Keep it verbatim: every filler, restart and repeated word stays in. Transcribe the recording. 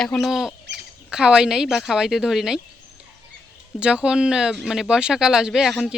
এখনও খাওয়াই নাই বা খাওয়াইতে ধরি নাই। যখন মানে বর্ষাকাল আসবে এখন।